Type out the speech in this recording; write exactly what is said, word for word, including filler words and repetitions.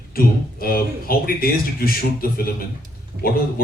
Two, uh, how many days did you shoot the film in? What are what